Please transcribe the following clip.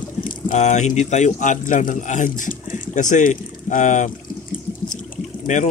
Hindi tayo add lang ng add kasi meron.